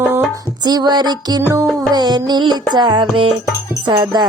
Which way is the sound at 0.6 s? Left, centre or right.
Right.